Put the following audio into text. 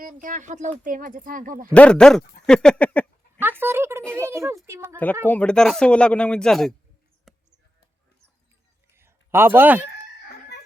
हात लावते माझ्या सांगाला. धर धर. सॉरी, इकडे मी वेणी घालते मग. त्याला कोंबडीदार सवय लागून म्हणजे झालं. हा बा.